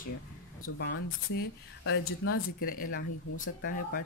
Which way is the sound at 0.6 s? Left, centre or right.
Left.